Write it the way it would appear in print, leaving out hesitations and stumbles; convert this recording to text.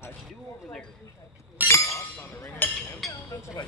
How'd you do over there? Lost on the ringer.